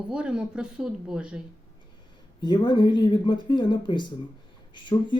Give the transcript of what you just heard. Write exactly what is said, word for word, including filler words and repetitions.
Говоримо про суд Божий. В Євангелії від Матвія написано, що в